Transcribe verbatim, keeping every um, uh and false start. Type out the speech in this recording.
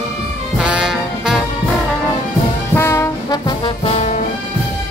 (no speech)